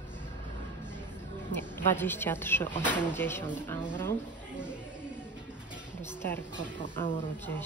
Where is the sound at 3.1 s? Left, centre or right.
Centre.